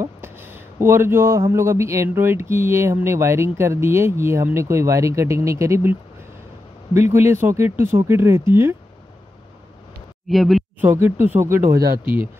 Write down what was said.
और जो हम लोग अभी एंड्रॉयड की ये हमने वायरिंग कर दी है, ये हमने कोई वायरिंग कटिंग नहीं करी, बिल्कुल ये socket to socket रहती है, यह बिल्कुल socket to socket हो जाती है।